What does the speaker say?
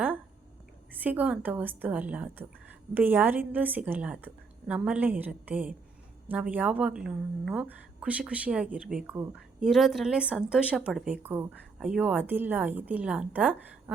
ಸಿಗೋವಂಥ ವಸ್ತು ಅಲ್ಲ ಅದು, ಯಾರಿಂದಲೂ ಸಿಗಲ್ಲ, ಅದು ನಮ್ಮಲ್ಲೇ ಇರುತ್ತೆ. ನಾವು ಯಾವಾಗ್ಲೂ ಖುಷಿ ಖುಷಿಯಾಗಿರಬೇಕು, ಇರೋದರಲ್ಲೇ ಸಂತೋಷ ಪಡಬೇಕು. ಅಯ್ಯೋ ಅದಿಲ್ಲ ಇದಿಲ್ಲ ಅಂತ.